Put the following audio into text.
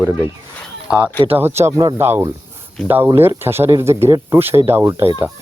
করে দেয়। আর এটা হচ্ছে আপনার ডাউলের খেসারির যে গ্রেড 2, সেই ডাউলটা এটা।